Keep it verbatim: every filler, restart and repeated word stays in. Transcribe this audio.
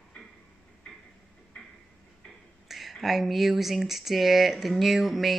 I'm using today the new Me.